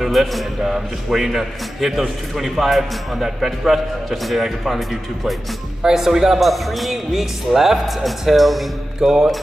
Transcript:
Lifts, and I'm just waiting to hit those 225 on that bench press just so that I can finally do 2 plates. All right, so we got about 3 weeks left until we go